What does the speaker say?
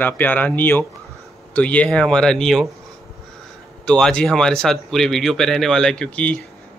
प्यारा नियो। तो ये है हमारा नियो। तो आज ही हमारे साथ पूरे वीडियो पे रहने वाला है, क्योंकि।